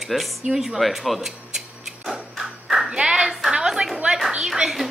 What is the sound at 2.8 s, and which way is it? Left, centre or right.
Clapping, right.